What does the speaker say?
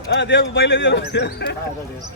हा, दे पहिले दे.